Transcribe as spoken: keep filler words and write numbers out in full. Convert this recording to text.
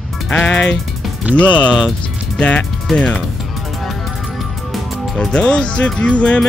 I loved that film. For those of you women.